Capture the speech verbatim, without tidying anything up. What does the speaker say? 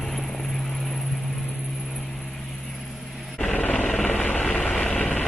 (no speech)